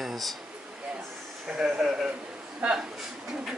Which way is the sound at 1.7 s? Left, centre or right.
Centre.